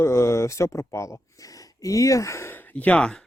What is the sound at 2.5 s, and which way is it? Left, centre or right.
Speech, left.